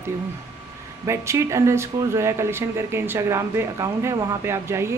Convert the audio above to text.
हूँ। bedsheet_Zoya collection करके Instagram पे अकाउंट है, वहाँ पे आप जाइए।